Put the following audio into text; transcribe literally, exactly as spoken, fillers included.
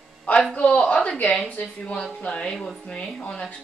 I've got other games if you want to play with me on Xbox.